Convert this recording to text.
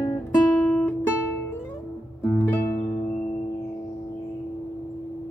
(no speech)